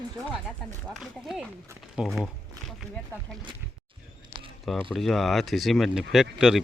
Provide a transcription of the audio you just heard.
જોવા ગાતા તો આપણે તો હે નહીં. ઓહો. પછી વેતા થઈ. તો આપણે જો આ હાથી સિમેન્ટની ફેક્ટરી.